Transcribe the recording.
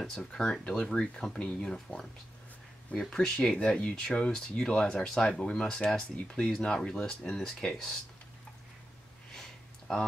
Of current delivery company uniforms. We appreciate that you chose to utilize our site, but we must ask that you please not relist in this case.